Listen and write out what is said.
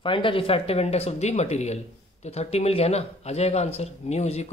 Find the refractive index of the material. तो 30 मिल गया ना, आ जाएगा answer. Mu is.